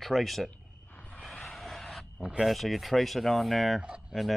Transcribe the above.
Trace it. Okay, so you trace it on there, and